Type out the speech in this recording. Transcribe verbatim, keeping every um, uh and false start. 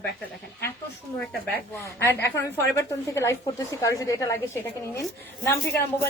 ব্যাগটা দেখেন, এত সুন্দর একটা ব্যাগ। এন্ড এখন আমি ফরএভার তনি থেকে লাইভ করতেছি, কারো যদি এটা লাগে সেটাকে নিয়ে নিন। নাম, ঠিকানা, মোবাইল।